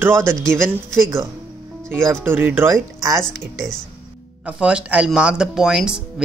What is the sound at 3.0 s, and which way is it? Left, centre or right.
Music, right.